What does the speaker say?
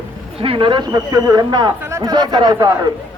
श्री नरेश म्हस्के यांना विजय करायचा आहे.